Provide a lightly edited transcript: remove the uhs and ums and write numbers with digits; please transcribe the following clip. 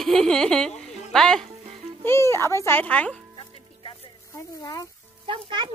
ไป เอาไปใส่ถัง ต้องกัด